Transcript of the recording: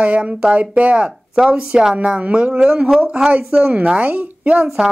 ႁႅမ်တၢႆပႅတ်ႈ ၸဝ်ႈသြႃႇၼင်ႇမိူၵ်ႈလိူင်ႇႁူၵ်းႁၢႆႉၸိူင်ႉၼႆ။ ယွၼ်ႉသင်